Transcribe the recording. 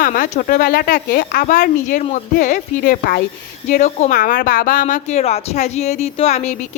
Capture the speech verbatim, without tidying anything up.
আমার ছোটোবেলাটাকে আবার নিজের মধ্যে ফিরে পাই। যেরকম আমার বাবা আমাকে রথ সাজিয়ে দিত, আমি বিকেল।